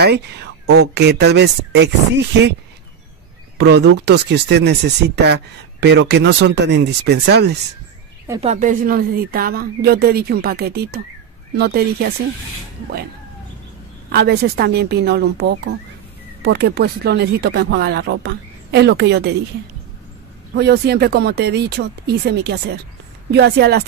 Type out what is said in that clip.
Hay o que tal vez exige productos que usted necesita, pero que no son tan indispensables. El papel sí lo necesitaba. Yo te dije un paquetito. ¿No te dije así? Bueno. A veces también pinol un poco, porque pues lo necesito para enjuagar la ropa. Es lo que yo te dije. Yo siempre, como te he dicho, hice mi quehacer. Yo hacía las